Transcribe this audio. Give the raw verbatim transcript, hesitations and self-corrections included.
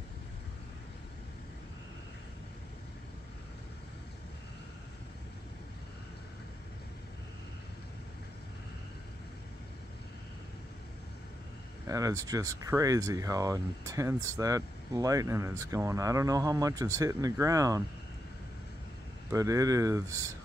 That is just crazy how intense that lightning is going. I don't know how much is hitting the ground, but it is.